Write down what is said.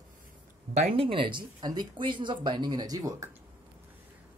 Binding energy and the equations of binding energy work.